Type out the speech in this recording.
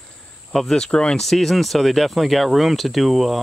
of this growing season, so they definitely got room to do